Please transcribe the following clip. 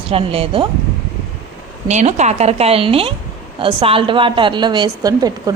అవసరం లేదు. నేను కాకరకాయల్ని సాల్ట్ వాటర్లో వేసుకొని పెట్టుకున్నాను.